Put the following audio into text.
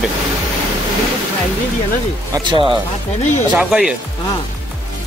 दिखाई नहीं दिया ना जी। अच्छा। बात है नहीं। अच्छा, आपका ही है? हाँ।